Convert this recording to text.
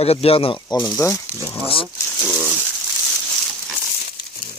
Agar bu yoqdan olindi. Xudo xohlasa.